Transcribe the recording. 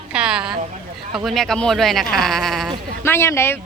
ค่ะ ขอบคุณแม่กะโมด้วยนะคะ มายามใด